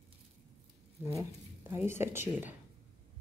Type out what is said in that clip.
Né? Aí, você tira.